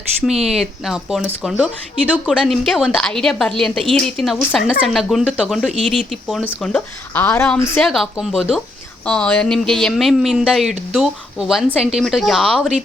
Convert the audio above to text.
ಲಕ್ಷ್ಮಿ ಪೋಣಿಸ್ಕೊಂಡು, ಇದು ಕೂಡ ನಿಮಗೆ ಒಂದು ಐಡಿಯಾ ಬರಲಿ ಅಂತ ಈ ರೀತಿ ನಾವು ಸಣ್ಣ ಸಣ್ಣ ಗುಂಡು ತೊಗೊಂಡು ಈ ರೀತಿ ಪೋಣಿಸ್ಕೊಂಡು ಆರಾಮ್ಸೆಯಾಗಿ ಹಾಕೊಬೋದು. ನಿಮಗೆ ಎಮ್ಎಮ್ಮಿಂದ ಹಿಡ್ದು 1 ಸೆಂಟಿಮೀಟರ್ ಯಾವ ರೀತಿ.